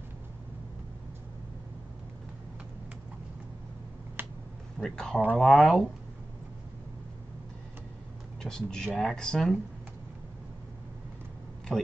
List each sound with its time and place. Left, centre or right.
4.2 s finger snapping: right
4.7 s speech: centre
8.4 s speech: centre
11.7 s speech: centre